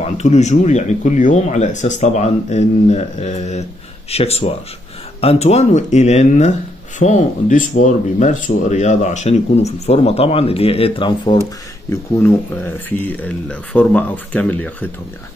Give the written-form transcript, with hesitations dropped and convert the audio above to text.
Tous les jours يعني كل يوم، على أساس طبعا ان chaque soir. انطوان وإيلين font du sport، بيمارسوا الرياضة عشان يكونوا في الفورمة طبعا، اللي هي être en forme، يكونوا في الفورمة أو في كامل لياقتهم يعني.